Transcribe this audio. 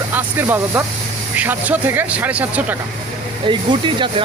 আজকের বাজার দর 700 থেকে 750 টাকা এই গুটি জাতের।